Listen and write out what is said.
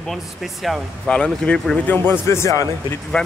Bônus especial, hein? Falando que veio por mim, tem um bônus especial, né? Felipe vai